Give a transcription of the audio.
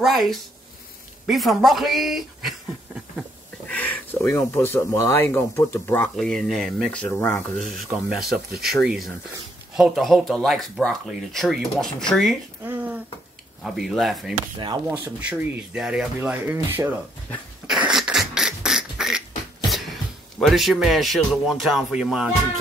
Rice, beef and broccoli. So we're going to put something. Well, I ain't going to put the broccoli in there and mix it around because it's just going to mess up the trees. And Hota Hota likes broccoli. The tree. You want some trees? I'll be laughing. He be saying, I want some trees, Daddy. I'll be like, shut up. But it's your man Shizzle. One time for your mind, two